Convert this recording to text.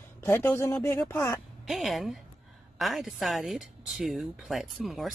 Plant those in a bigger pot. And I decided to plant some more.